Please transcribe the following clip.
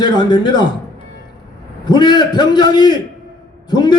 안 됩니다. 군의 병장이 중대.